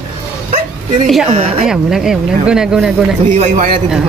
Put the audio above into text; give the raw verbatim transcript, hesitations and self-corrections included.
Ay, Ayaw mo lang, ayaw mo lang, ayaw mo lang. Go na, go na, go na. So, hiwa-hiwain natin ito.